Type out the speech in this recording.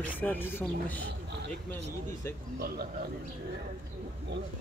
Fırsat sunmuş. Ekmeğini yediysek.